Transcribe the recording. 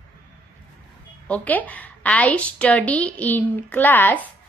Okay, I study in class.